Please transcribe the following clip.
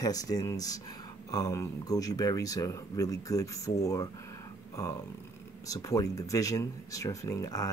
Intestines. Goji berries are really good for supporting the vision, strengthening the